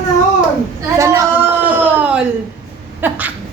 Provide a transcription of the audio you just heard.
Sana all!